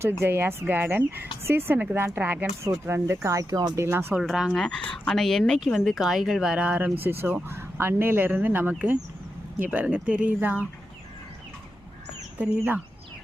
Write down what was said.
Jaya's garden. சீசனுக்கு தான் dragon fruit வந்து காய்க்கும் அப்படிலாம் சொல்கிறாங்க. ஆனால் என்னைக்கு வந்து காய்கள் வர ஆரம்பிச்சிச்சோ அன்னையிலேருந்து நமக்கு இங்கே பாருங்கள், தெரியுதா? தெரியுதா?